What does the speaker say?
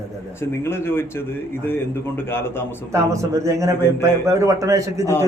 പക്ഷെ നിങ്ങൾ ചോദിച്ചത് ഇത് എന്തുകൊണ്ട് കാലതാമസം താമസം വരുന്നത്, എങ്ങനെ ഒരു വട്ടമേശയ്ക്ക്.